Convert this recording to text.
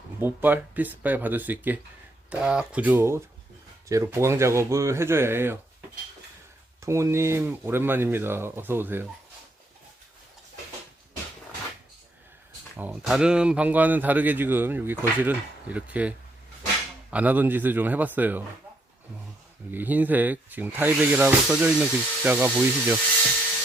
못발, 피스발 받을 수 있게 딱 구조재로 보강 작업을 해줘야 해요. 풍우님 오랜만입니다. 어서 오세요. 다른 방과는 다르게 지금 여기 거실은 이렇게 안 하던 짓을 좀 해봤어요. 여기 흰색 지금 타이백이라고 써져 있는 글자가 보이시죠?